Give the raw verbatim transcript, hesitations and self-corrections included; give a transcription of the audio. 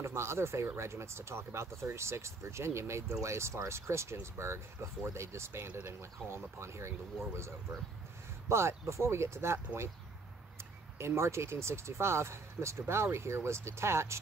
One of my other favorite regiments to talk about, the thirty-sixth Virginia, made their way as far as Christiansburg before they disbanded and went home upon hearing the war was over. But before we get to that point, in March eighteen sixty-five, Mister Bowrey here was detached.